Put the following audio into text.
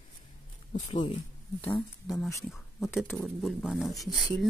условий, да, домашних. Вот эта вот бульба, она очень сильная.